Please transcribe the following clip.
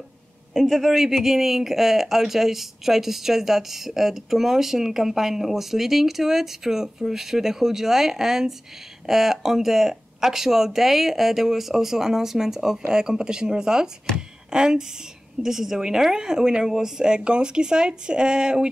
In the very beginning, I'll just try to stress that the promotion campaign was leading to it through the whole July, and on the actual day, there was also announcement of competition results. And this is the winner. The winner was Gąski site,